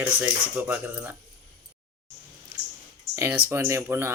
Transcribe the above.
சாரீஸ் இப்போ பார்க்குறதெல்லாம். என் ஹஸ்பண்ட், என் பொண்ணு.